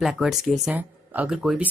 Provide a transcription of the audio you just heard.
Acquired skills हैं। अगर कोई भी।